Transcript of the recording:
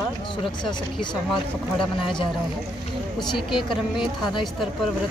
सुरक्षा सखी संवाद पखवाड़ा मनाया जा रहा है। उसी के क्रम में थाना स्तर पर।